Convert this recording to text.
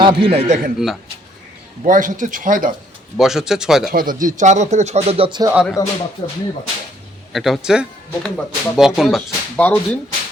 নাভি নাই দেখেন। না। বয়স হচ্ছে 6 দাঁত। বয়স হচ্ছে 6 দাঁত। 6 দাঁত, জি, 4 দাঁত থেকে 6 দাঁত যাচ্ছে। আর এটা হলো বাচ্চা, মেয়ে বাচ্চা। এটা হচ্ছে বকন বাচ্চা। বকন বাচ্চা। 12 দিন।